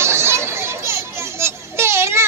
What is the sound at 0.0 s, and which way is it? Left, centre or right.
Children playing, right.